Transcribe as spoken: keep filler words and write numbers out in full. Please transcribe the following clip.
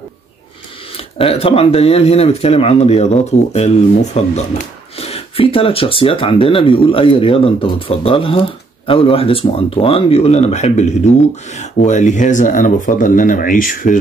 طبعا دانيال هنا بيتكلم عن رياضاته المفضلة. في ثلاث شخصيات عندنا بيقول أي رياضة أنت بتفضلها. أول واحد اسمه أنطوان، بيقول أنا بحب الهدوء ولهذا أنا بفضل إن أنا بعيش في.